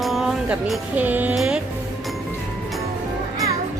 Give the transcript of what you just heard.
งกับมีเค้ก เอา